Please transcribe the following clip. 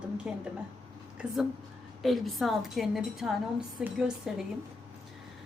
Kendime. Kızım elbise aldı kendine bir tane. Onu size göstereyim.